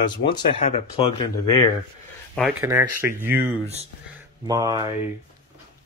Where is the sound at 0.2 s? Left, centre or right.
Left.